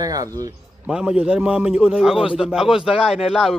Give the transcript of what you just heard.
Mamoche ot mamenye ot. Akosto kainet Lawi.